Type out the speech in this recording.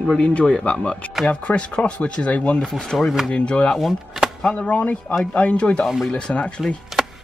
Really enjoy it that much. We have Criss Cross, which is a wonderful story. Really enjoy that one. Pantherani, I enjoyed that on re-listen actually.